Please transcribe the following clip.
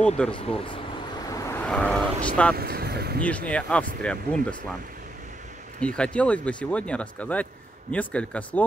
Одерсдорф, штат Нижняя Австрия, Бундесланд. И хотелось бы сегодня рассказать несколько слов.